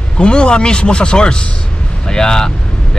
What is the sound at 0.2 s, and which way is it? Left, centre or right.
A man's voice, centre.